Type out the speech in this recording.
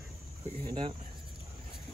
Put your hand out.